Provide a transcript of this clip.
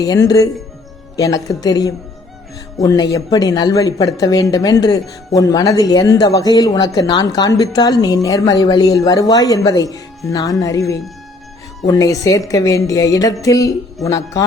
என்று எனக்கு தெரியும். உன்னை எப்படி நல்வழிப்படுத்த வேண்டும் என்று உன் மனதில் எந்த வகையில் உனக்கு நான் காண்பித்தால் நீ நேர்மறை வழியில் வருவாய் என்பதை நான் அறிவேன். உன்னை சேர்க்க வேண்டிய இடத்தில் உனக்கான.